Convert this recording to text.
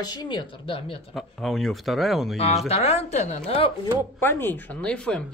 Почти метр, да, метр. А у нее вторая он есть, да? А вторая антенна, она у него поменьше, на FM.